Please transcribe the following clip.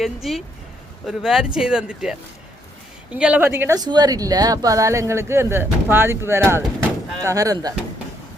கெஞ்சி ஒரு மாதிரி செய்து வந்துட்டேன். இங்கெல்லாம் பார்த்தீங்கன்னா சுவர் இல்லை, அப்போ அதால் எங்களுக்கு அந்த பாதிப்பு வராது, தகரம் தான்.